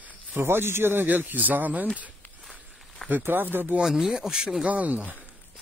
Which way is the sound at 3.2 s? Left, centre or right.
Right.